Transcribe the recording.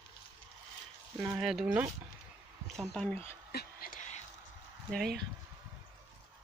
Non, هادو non, sont pas mûrs. Derrière.